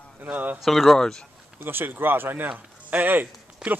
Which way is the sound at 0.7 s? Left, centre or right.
Centre.